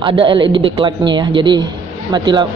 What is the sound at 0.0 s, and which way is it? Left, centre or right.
Speech, right.